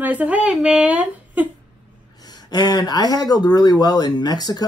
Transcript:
And I said, hey, man. And I haggled really well in Mexico.